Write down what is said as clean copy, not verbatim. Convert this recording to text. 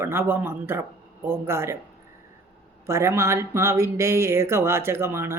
പ്രണവമന്ത്രം ഓങ്കാരം പരമാത്മാവിന്റെ ഏകവാചകമാണ്.